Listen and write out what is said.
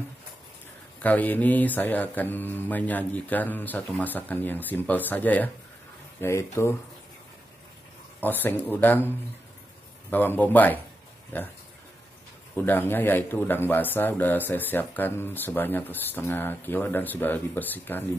Kali ini saya akan menyajikan satu masakan yang simpel saja ya, yaitu oseng udang bawang bombay ya. Udangnya yaitu udang basah, udah saya siapkan sebanyak setengah kilo dan sudah dibersihkan.